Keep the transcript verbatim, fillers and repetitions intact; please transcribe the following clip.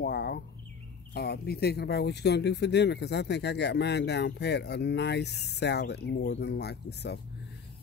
While, uh, be thinking about what you're gonna do for dinner, 'cause I think I got mine down pat, a nice salad more than likely. So.